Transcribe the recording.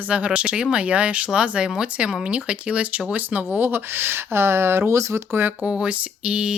За грошима, я йшла за емоціями, мені хотілося чогось нового, розвитку якогось. І